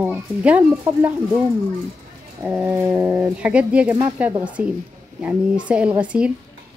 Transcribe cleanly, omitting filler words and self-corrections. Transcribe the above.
في الجهة المقابلة عندهم الحاجات دي يا جماعة بتاعت غسيل، يعني سائل غسيل.